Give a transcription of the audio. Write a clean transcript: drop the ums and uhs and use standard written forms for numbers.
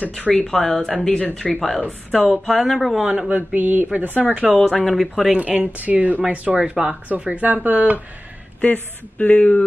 Three piles, and these are the three piles. So pile number one will be for the summer clothes I'm going to be putting into my storage box. So for example, this blue